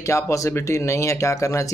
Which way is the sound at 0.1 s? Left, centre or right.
Left.